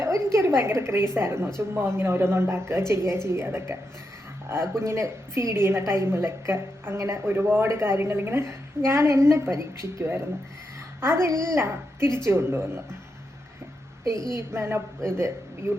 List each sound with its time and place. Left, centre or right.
0.0 s a woman's voice: right
14.2 s a woman's voice: left
14.5 s speech: right